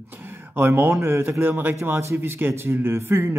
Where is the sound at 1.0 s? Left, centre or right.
Right.